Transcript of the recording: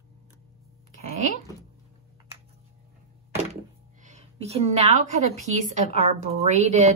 Okay. We can now cut a piece of our braided